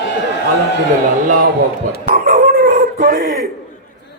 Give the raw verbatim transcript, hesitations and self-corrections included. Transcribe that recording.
আলহামদুলিল্লাহ, আল্লাহু আকবার। আমরা অনুরোধ করি।